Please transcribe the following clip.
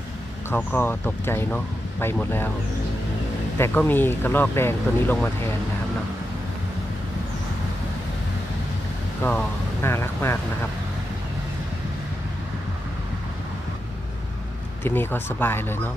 เขาก็ตกใจเนาะไปหมดแล้ว แต่ก็มีกระรอกแดงตัวนี้ลงมาแทนนะครับเนาะ ก็น่ารักมากนะครับ ที่นี่ก็สบายเลยเนาะ